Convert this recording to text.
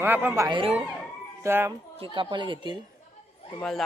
मग आपण बाहेर येऊ तर केक कापायला घेतील तुम्हाला.